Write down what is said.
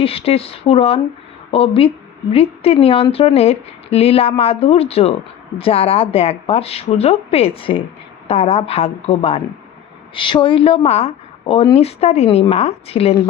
সৃষ্টির স্ফুরণ ও বৃত্তি নিয়ন্ত্রণের লীলা মাধুর্য যারা দেখবার সুযোগ পেয়েছে তারা ভাগ্যবান। শৈলমা ও নিস্তারিণী মা ছিলেন।